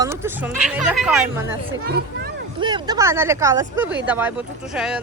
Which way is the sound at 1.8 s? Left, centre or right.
Right.